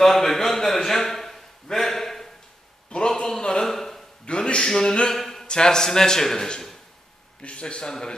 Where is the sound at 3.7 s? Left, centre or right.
Centre.